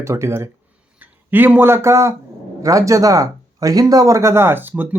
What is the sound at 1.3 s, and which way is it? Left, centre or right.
Speech, right.